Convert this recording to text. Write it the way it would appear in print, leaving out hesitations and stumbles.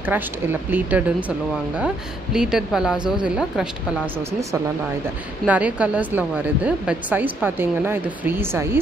Crushed இல்லை ப்ளீட்டடுன்னு சொல்லுவாங்க. Pleated palazzos இல்லை க்ரஷ்ட் பலாசோஸ்னு சொல்லலாம். இதை நிறைய கலர்ஸில் வருது. பட் சைஸ் பார்த்தீங்கன்னா இது ஃப்ரீ சைஸ்.